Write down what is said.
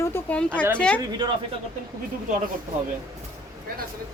যেহেতু কম থাকছে। আর যারা মিশরি ভিডিওর অপেক্ষা করতেন, খুবই দ্রুত অর্ডার করতে হবে।